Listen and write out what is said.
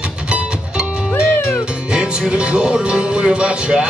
Into the courtroom where my trial.